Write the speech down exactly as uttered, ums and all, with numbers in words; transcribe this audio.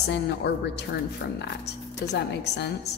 Or return from that. Does that make sense?